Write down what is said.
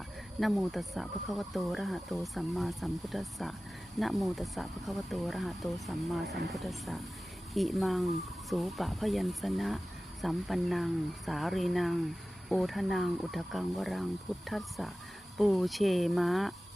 Namo tassa bhagavato arahato sammāsambuddhassa. Namo tassa bhagavato arahato sammāsambuddhassa. Imaṃ sūpabyañjanasampannaṃ sālīnaṃ odanaṃ udakaṃ varaṃ buddhassa pūjema.